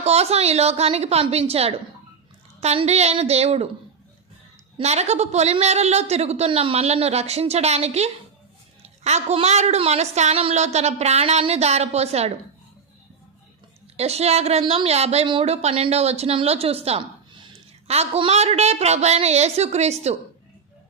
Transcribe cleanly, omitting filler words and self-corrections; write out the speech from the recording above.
కోసం ఈ లోకానికి పంపించాడు తండ్రి అయిన దేవుడు. నరకపు పొలిమేరల్లో తిరుగుతున్న మనలను రక్షించడానికి ఆ కుమారుడు మన స్థానంలో తన ప్రాణాన్ని దారపోశాడు. యెషయా గ్రంథం 53:12 వచనంలో చూస్తాం. ఆ కుమారుడే ప్రభు అయిన యేసుక్రీస్తు.